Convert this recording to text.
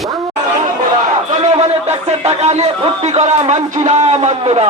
জনগণের ট্যাক্সের টাকা নিয়ে ভর্তি করা মানছি না, মানব না।